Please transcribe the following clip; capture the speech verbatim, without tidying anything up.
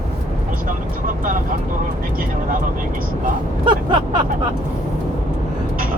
보스감독 뜨겁다는 강도를 몇 개 정도 나눠 매기신가?